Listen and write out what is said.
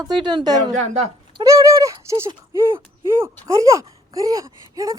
தூக்கிட்டு வந்துட்டாரு. அப்படியே அப்படியே அப்படியே. சரி, ஐயோ ஐயோ, கரியா கரியா எனக்கு.